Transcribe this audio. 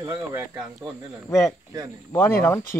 แล้วก็แหวกกลางต้นนี่แหละ แหวก แค่นี้ บ่ นี่นะมันฉี